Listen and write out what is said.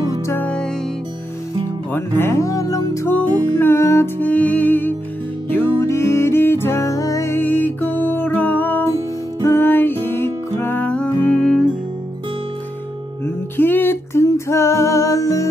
ใจ อ่อนแอลงทุกนาที อยู่ดีๆใจ ก็ร้องไห้อีกครั้ง มันคิดถึงเธอเหลื